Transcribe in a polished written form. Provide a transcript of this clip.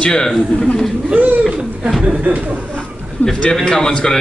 Year. If David Cameron's got